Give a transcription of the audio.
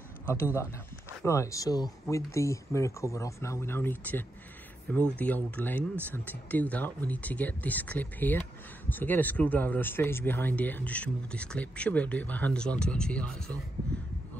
I'll do that now. Right, so with the mirror cover off now, we now need to remove the old lens, and to do that we need to get this clip here. So get a screwdriver or straight edge behind it and just remove this clip. Should be able to do it by hand as well, to actually, like so.